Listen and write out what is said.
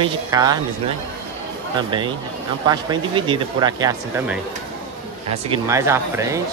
Vende carnes, né? Também. É uma parte bem dividida por aqui assim também. Já seguindo mais à frente.